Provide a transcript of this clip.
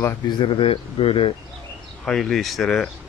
Allah bizlere de böyle hayırlı işlere